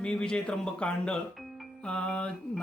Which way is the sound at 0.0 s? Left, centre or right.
Centre.